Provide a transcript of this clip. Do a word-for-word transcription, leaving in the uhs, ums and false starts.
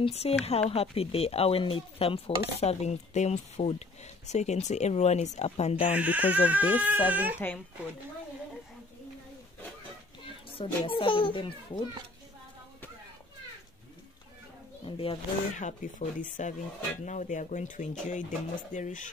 You can see how happy they are when it's time for serving them food. So you can see everyone is up and down because of this serving time food. So they are serving them food and they are very happy for this serving food. Now they are going to enjoy the most delicious.